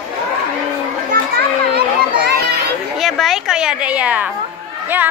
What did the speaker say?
Ya baik kok ya, Dek ya. Ya.